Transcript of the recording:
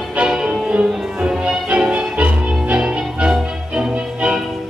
(no speech)